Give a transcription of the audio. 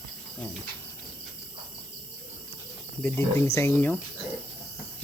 Ayan. Good evening sa inyo.